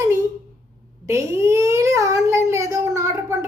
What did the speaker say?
நீ டெய்லி ஆன்லைனில் ஏதோ ஒன்று ஆர்டர் பண்ணுற.